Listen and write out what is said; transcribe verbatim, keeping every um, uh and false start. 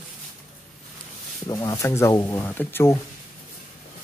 Sử dụng phanh dầu của Tektro.